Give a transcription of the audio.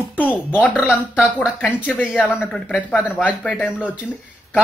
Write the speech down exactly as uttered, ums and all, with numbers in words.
చుట్టూ బోర్డర్లంతా కూడా కంచె వేయాలన్నటువంటి ప్రతిపాదన వాజ్పేయి టైంలో వచ్చింది.